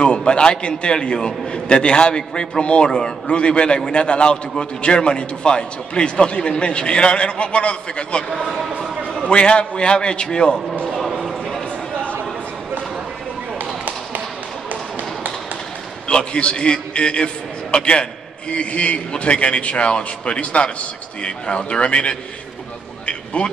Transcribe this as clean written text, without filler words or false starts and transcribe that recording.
But I can tell you that they have a great promoter, Lou DiBella, we're not allowed to go to Germany to fight. So please don't even mention it. You know, and one other thing, look. We have HBO. Look, if again, he will take any challenge, but he's not a 68-pounder. I mean,